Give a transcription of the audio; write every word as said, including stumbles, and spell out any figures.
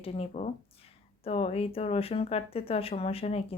নিব। তো এই তো রসুন কাটতে তো আর সমস্যা নেই।